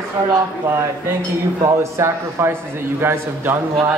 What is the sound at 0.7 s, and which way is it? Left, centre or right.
A man's voice, right.